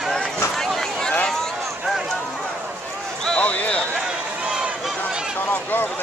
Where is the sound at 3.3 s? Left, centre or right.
Left.